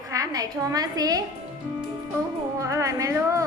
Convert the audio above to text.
ครับไหนโชว์มาสิ โอ้โห อร่อยไหมลูก